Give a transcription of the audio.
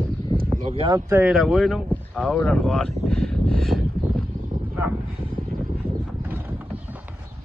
Lo que antes era bueno, ahora no vale. No.